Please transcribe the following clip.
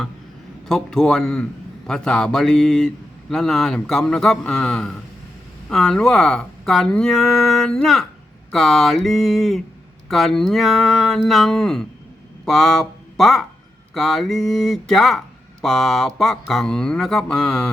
ทบทวนภาษาบาลีล้านนาแหมกำนะครับ อ่านว่า กัญญาณกาลี กัญญาณัง ปาปะกาลีจะ ปาปะกังนะครับ